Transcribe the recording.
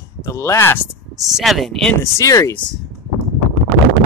The last 7 in the series.